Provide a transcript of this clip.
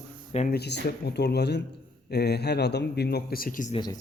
Bendeki step motorların her adımı 1.8 derece.